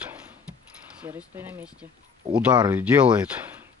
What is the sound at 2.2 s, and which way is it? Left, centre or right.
Speech, centre.